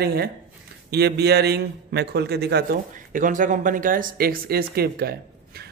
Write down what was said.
है। ये बियरिंग मैं खोल के दिखाता हूँ। ये कौन सा कंपनी का है? एस्केप का है।